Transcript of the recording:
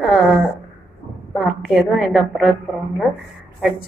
Mark ചെയ്തു. അതിന്റെ അപ്പുറം ഇപ്പുറം ഒന്ന് അടിച്ചു.